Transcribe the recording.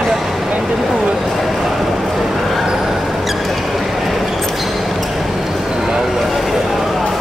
Main macam tu. Lawa.